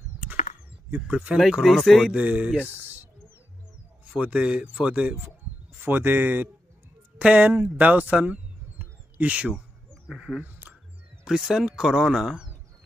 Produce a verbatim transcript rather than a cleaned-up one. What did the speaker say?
You prevent Like they corona for said, the yes. for the for the for the ten thousand issue. Present corona.